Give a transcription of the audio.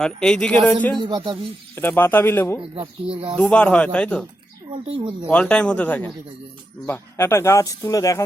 আর এই দিকে রয়েছে বাতাবি। এটা বাতাবি লেবু। গ্রাফটিং এর গাছ। দুবার হয়, তাই তো? অল টাইম হতে থাকে। অল টাইম হতে থাকে। বাহ, একটা গাছ তুলে দেখা।